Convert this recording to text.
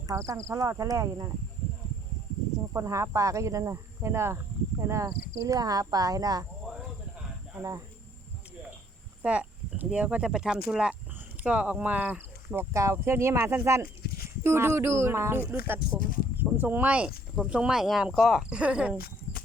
เขาตั้งทะเลาะทะแล่อยู่นั่นน่ะ มีคนหาปลาก็อยู่นั่นน่ะเห็นน่ะเห็นน่ะมีเรือหาปลาเห็นน่ะ เห็นน่ะ ก็เดี๋ยวก็จะไปทำธุระก็ออกมาบอกกล่าวเที่ยวนี้มาสั้น ดูดูดู มา ดูดูตัดผม ๆ ผมทรงไหมผมทรงไหมงามก็